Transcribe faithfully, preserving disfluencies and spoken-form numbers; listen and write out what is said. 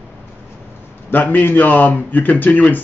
That means um, you continue in.